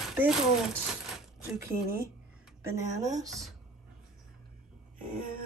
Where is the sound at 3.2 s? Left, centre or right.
Centre.